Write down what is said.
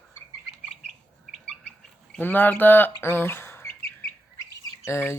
Bunlar da.